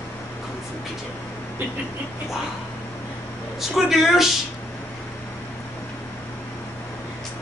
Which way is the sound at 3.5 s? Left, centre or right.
Centre.